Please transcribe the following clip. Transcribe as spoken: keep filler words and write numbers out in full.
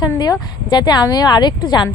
দিও, যাতে আমিও আরও একটু জানতে।